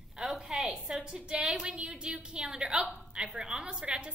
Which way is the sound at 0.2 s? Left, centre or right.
Centre.